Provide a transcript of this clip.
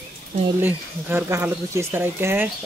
घर का हालत कुछ इस तरह के है।